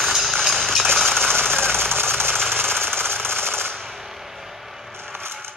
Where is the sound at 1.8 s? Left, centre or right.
Right.